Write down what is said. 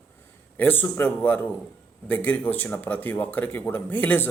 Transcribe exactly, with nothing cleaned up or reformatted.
యేసు ప్రభు వారు దగ్గరికి వచ్చిన ప్రతి ఒక్కరికి కూడా మేలే.